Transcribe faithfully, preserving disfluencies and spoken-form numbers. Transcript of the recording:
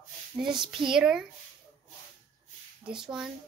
This is Peter. This one.